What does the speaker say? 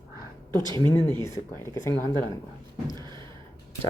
아, 또 재밌는 일이 있을 거야. 이렇게 생각한다는 거야. 자.